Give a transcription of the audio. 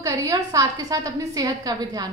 करिए और साथ के साथ अपनी सेहत का भी ध्यान।